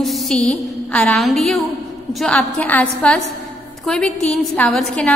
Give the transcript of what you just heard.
See around you. जो आपके आसपास कोई भी तीन फ्लावर्स के नाम।